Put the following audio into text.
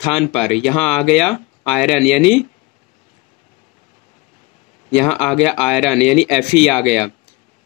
स्थान पर यहाँ आ गया आयरन, यानी यहाँ आ गया आयरन, यानी Fe आ गया।